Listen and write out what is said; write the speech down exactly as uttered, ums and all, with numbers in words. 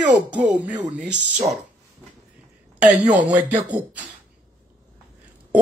Ògo mi ò ní sọ̀rọ̀. Ẹ̀yin ọ̀run, ẹ jẹ́ kó kú.